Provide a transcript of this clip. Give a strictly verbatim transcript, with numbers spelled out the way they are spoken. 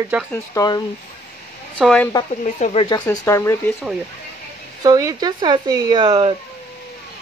Jackson Storm. So I'm back with my Silver Jackson Storm review. So yeah. So it just has a uh,